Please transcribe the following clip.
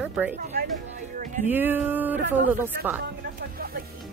Break. Beautiful little spot.